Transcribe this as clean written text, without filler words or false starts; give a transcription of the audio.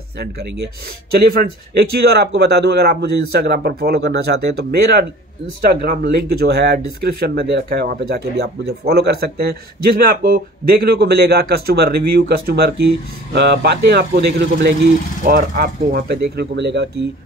Send करेंगे। चलिए friends, एक चीज़ और आपको बता दूं, अगर आप मुझे इंस्टाग्राम पर फॉलो करना चाहते हैं तो मेरा इंस्टाग्राम लिंक जो है डिस्क्रिप्शन में दे रखा है, वहां पे जाके भी आप मुझे फॉलो कर सकते हैं, जिसमें आपको देखने को मिलेगा customer review, customer की बातें आपको देखने को मिलेंगी और आपको वहां पे देखने को मिलेगा कि